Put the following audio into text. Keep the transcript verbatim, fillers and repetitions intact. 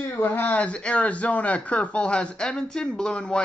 Has Arizona, Kerfel has Edmonton, blue and white.